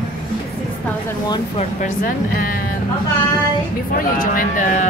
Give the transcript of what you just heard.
6,000 won per person, and before you join the